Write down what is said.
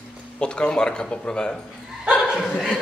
Potkal Marka poprvé.